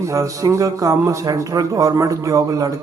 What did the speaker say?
Nursing cum central government job. لڑکی۔